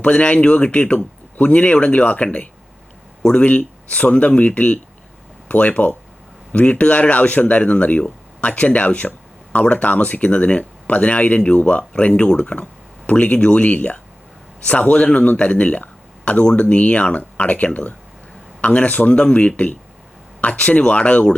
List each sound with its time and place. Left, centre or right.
0.0 s speech: left